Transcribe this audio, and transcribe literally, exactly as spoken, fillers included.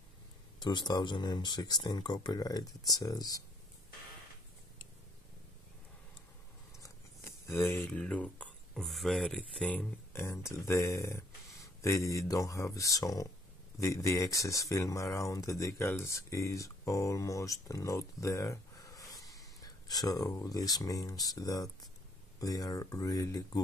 two thousand sixteen copyright, it says. They look very thin and they, they don't have so the, the excess film around the decals is almost not there, so this means that they are really good.